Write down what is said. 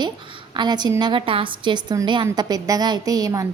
అలా చిన్నగా టాస్క్ చేస్తుండే, అంత పెద్దగా అయితే.